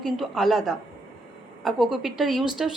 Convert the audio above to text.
কিন্তু আলাদা। আর কোকোপিটটার ইউজটা।